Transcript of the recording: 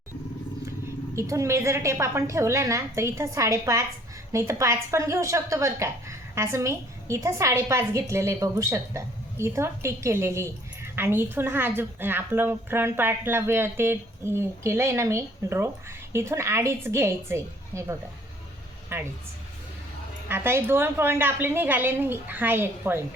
इथून measure tape आपण ठेवला ना, तर इथं 5.5, नाही तर 5 पण घेऊ शकतो बरं का. असं मी इथं 5.5 घेतलेलं आहे, बघू शकता. इथं टिक केलेली. आणि इथून हा जो आपलं फ्रंट पार्टला ते केलं आहे ना मी ड्रॉ, इथून 2.5 घ्यायचं आहे. हे बघा, 2.5. आता हे दोन पॉईंट आपले निघाले नाही, हा एक पॉईंट.